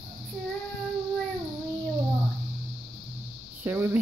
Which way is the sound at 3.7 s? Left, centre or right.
Centre.